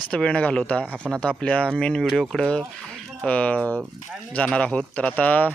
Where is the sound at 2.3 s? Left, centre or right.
Centre.